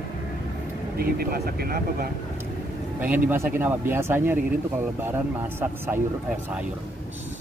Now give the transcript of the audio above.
Ingin dimasakin apa, Bang? Pengen dimasakin apa? Biasanya Ririn tuh kalau lebaran masak sayur.